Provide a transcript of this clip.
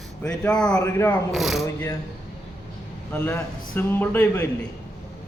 Wait 6 gram ഉള്ളൂ കേട്ടോ. നോക്കിയാ, നല്ല സിമ്പിൾ ടൈപ്പ് ആയില്ലേ?